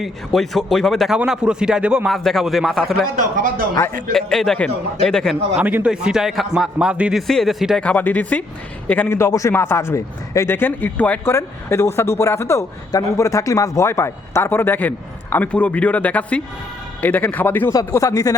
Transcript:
ওইভাবে দেখাবো না, পুরো সিটায় দেবো, মাছ দেখাবো যে মাছ আসলে। খাবার দাও, খাবার দাও। এই দেখেন, এই দেখেন, আমি কিন্তু এই সিটায় মাছ দিয়ে দিচ্ছি, এই যে সিটায় খাবার দিয়ে দিচ্ছি, এখানে কিন্তু অবশ্যই মাছ আসবে। এই দেখেন, একটু ওয়েট করেন, এই যে ওস্তাদ উপরে আছে তো, কারণ উপরে থাকলে মাছ ভয় পায়। তারপরে দেখেন আমি পুরো ভিডিওটা দেখাচ্ছি। এই দেখেন খাবার দিচ্ছি, ওস্তাদ, ওস্তাদ নিচে।